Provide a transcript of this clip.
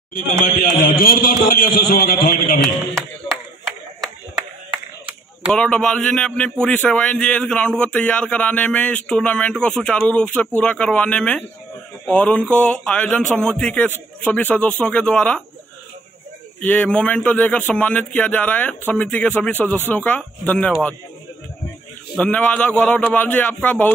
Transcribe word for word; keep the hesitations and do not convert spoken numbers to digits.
Committee आ जाओ, जोरदार तालियों से स्वागत हो इनका भी। गौरव डबाल जी ने अपनी पूरी सेवाएं दी है इस ग्राउंड को तैयार कराने में, इस टूर्नामेंट को सुचारू रूप से पूरा करवाने में, और उनको आयोजन समिति के सभी सदस्यों के द्वारा ये मोमेंटो देकर सम्मानित किया जा रहा है। समिति के सभी सदस्यों का धन्यवाद। धन्यवाद गौरव डबाल जी आपका बहुत।